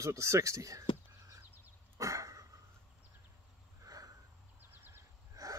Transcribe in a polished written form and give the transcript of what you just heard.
With the 60.